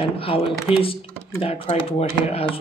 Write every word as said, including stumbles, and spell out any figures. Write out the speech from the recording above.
And I will paste that right over here as